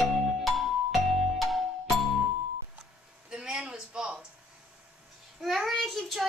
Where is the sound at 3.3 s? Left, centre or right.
Centre.